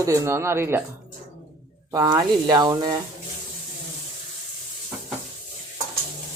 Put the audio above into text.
തിന്നോന്നറിയില്ല. പാലില്ല അതുകൊണ്ട്.